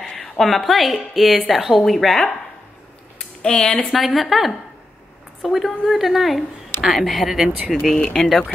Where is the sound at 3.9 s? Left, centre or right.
Centre.